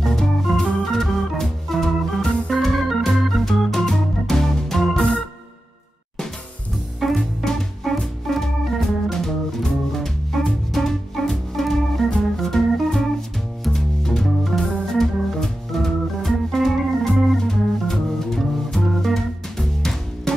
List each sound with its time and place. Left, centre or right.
0.0 s organ: centre
4.6 s music: centre
7.2 s music: centre
8.3 s organ: centre
13.7 s music: centre
14.2 s organ: centre
17.5 s music: centre
20.3 s music: left